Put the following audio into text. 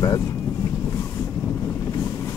Bed.